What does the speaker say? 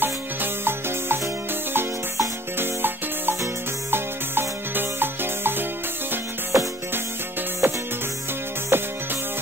(no speech)